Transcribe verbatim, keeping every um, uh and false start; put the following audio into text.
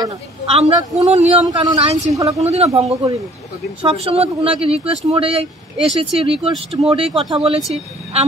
না। আমরা কোনো নিয়ম কানুন, আইন শৃঙ্খলা কোনোদিনও ভঙ্গ করিনি। সবসময় ওনাকে রিকোয়েস্ট মোডে এসেছি, রিকোয়েস্ট মোডেই কথা বলেছি।